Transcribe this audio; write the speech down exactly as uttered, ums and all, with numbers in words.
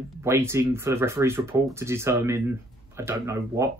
Waiting for the referee's report to determine I don't know what.